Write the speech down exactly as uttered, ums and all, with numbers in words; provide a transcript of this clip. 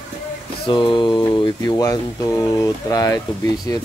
So if you want to try to visit.